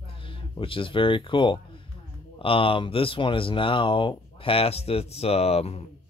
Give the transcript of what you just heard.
which is very cool. This one is now past its